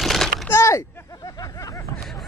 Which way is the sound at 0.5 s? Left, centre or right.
Left.